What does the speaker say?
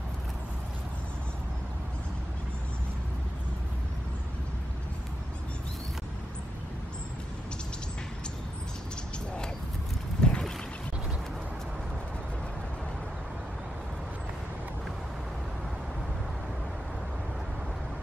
(no speech)